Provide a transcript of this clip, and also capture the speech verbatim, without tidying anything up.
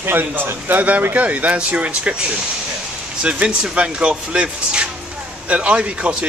Oh, oh, there we go. There's your inscription. So Vincent van Gogh lived at Ivy Cottage.